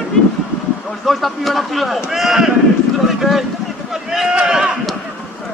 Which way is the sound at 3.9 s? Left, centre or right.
Centre.